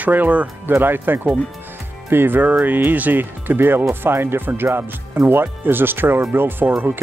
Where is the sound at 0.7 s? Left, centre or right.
Right.